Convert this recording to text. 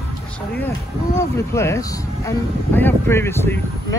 So yeah, lovely place, and I have previously